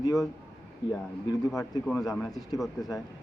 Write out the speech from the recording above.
যদিও বিরোধী প্রার্থী কোনো ঝামেলা সৃষ্টি করতে চায়।